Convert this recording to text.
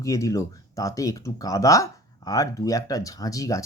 দিল, তাতে একটু কাদা আর দু একটা ঝাঁঝি গাছ।